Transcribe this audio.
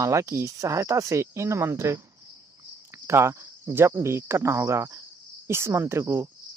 माला की सहायता से इन मंत्र का जप भी करना होगा। इस मंत्र को।